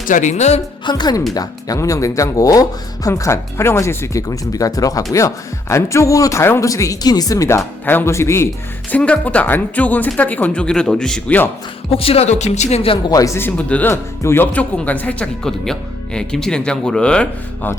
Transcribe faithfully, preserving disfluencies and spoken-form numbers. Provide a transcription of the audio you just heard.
자리는 한 칸입니다. 양문형 냉장고 한 칸 활용하실 수 있게끔 준비가 들어가고요. 안쪽으로 다용도실이 있긴 있습니다. 다용도실이 생각보다 안쪽은 세탁기 건조기를 넣어주시고요. 혹시라도 김치 냉장고가 있으신 분들은 요 옆쪽 공간 살짝 있거든요. 예, 김치 냉장고를 어,